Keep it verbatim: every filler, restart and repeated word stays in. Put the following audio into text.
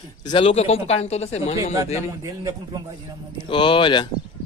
Zé Luca, eu compro carne toda semana na mão dele. Na mão dele, ainda comprei um gadinho na mão dele. Olha.